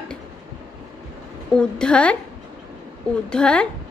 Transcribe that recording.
उधर, उधर।